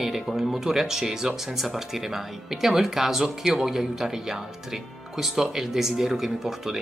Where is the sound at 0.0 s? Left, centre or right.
Centre.